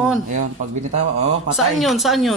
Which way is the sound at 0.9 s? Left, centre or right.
Centre.